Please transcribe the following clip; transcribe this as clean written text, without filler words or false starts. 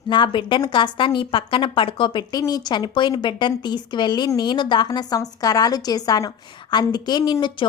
నా బిడ్డను కాస్త నీ పక్కన పడుకోబెట్టి నీ చనిపోయిన బిడ్డను తీసుకువెళ్ళి నేను దహన సంస్కారాలు చేశాను. అందుకే నిన్ను.